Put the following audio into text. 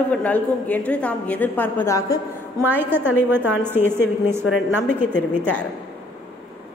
நல்கும் என்று தாம் எதிர்பார்ப்பதாக மஇகா தலைவர் தான் ஸ்ரீ எஸ். விக்னேஸ்வரன் நம்பிக்கை தெரிவித்தார்.